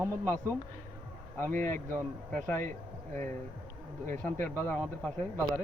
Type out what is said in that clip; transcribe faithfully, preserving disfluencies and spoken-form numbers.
মোহাম্মদ মাসুম, আমি একজন পেশায় শান্তিহাট বাজার, আমাদের পাশে বাজারে।